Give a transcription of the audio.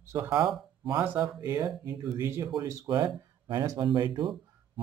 So half mass of air into Vj whole square minus 1 by 2.